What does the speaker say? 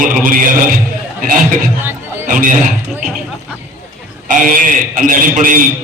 போறீங்க அப்படியா? ஆகவே அந்த அடிப்படையில்.